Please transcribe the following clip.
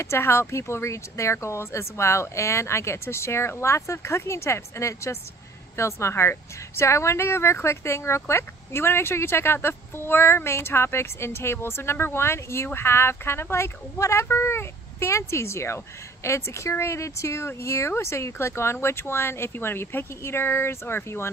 To help people reach their goals as well. And I get to share lots of cooking tips, and it just fills my heart. So I wanted to go over a quick thing real quick. You want to make sure you check out the four main topics in Tayble. So number one, you have kind of like whatever fancies you. It's curated to you, so you click on which one if you want to be picky eaters or if you want